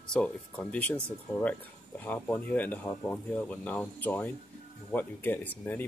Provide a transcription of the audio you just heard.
So if conditions are correct, the half bond here and the half bond here will now join, and what you get is many